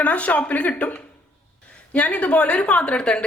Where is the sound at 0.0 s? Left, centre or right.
Left.